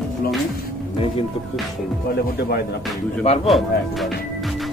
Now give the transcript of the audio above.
মেয়ে কিন্তু খুব সুন্দর। তাহলে মধ্যে বাড়ি দেন আপনি। দুজন পারবো? হ্যাঁ।